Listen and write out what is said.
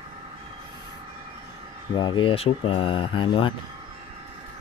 Và cái sub là 20W.